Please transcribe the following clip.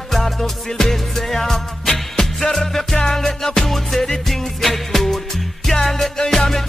Plant up Sylvain say yeah. Say if you can't get no food, say the things get rude. Can't get no yam, it.